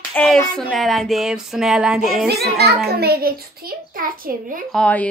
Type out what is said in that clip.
Efsun elendi, Efsun elendi, Efsun Ben elendi. kamerayı tutayım, ters çevirin. Hayır.